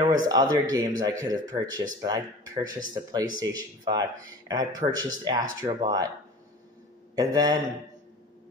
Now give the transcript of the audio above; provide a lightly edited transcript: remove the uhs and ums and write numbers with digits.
Was other games I could have purchased, but I purchased the PlayStation 5 and I purchased Astrobot. And then